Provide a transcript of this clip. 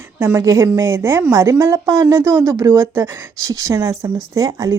ನಮಗೆ ಹೆಮ್ಮೆ ಇದೆ. ಮರಿಮಲ್ಲಪ್ಪ ಅನ್ನೋದು ಒಂದು ಬೃಹತ್ ಶಿಕ್ಷಣ ಸಂಸ್ಥೆ. ಅಲ್ಲಿ.